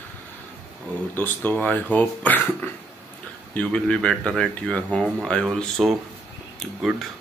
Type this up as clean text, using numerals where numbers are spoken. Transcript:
और दोस्तों, I hope you will be better at your home. I also good.